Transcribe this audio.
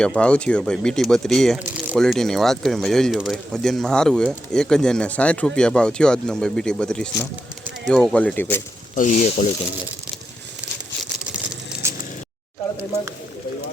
ભાવ થયો ભાઈ બીટી 32 એ. ક્વોલિટીની વાત કરીએ ભાઈ, જોઈ લો ભાઈ, વજનમાં સારું છે. 1060 રૂપિયા ભાવ થયો આજનો ભાઈ બીટી 32નો. જોવો ક્વોલિટી ભાઈ, હવે એ ક્વોલિટી ભાઈ.